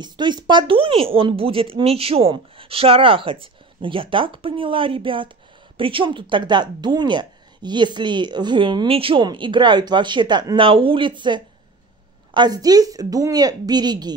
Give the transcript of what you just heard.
То есть по Дуне он будет мячом шарахать. Ну, я так поняла, ребят. Причем тут тогда Дуня, если мячом играют вообще-то на улице? А здесь Дуня, береги.